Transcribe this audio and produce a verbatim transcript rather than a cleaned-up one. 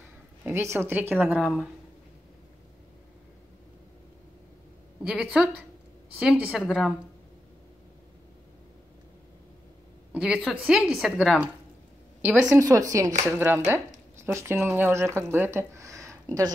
Весил три килограмма. девятьсот семьдесят грамм. девятьсот семьдесят грамм и восемьсот семьдесят грамм, да? Слушайте, ну у меня уже как бы это даже.